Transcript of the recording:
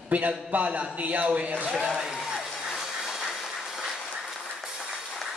Pinagpala ni Yahweh El Shaddai.